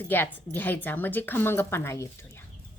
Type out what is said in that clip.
घ्यायचा, म्हणजे खमंगपणा येतो या.